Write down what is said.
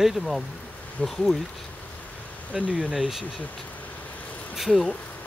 Helemaal begroeid. En nu ineens is het veel.